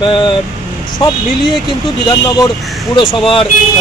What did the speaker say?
সব মিলিয়ে কিন্তু বিধাননগর পুরসভার।